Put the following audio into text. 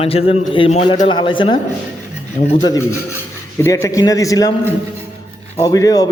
মানুষের যেন এই ময়লাটা হালাইছে না, আমি গুতা দিবি। এটি একটা কিনে দিছিলাম অবিরে।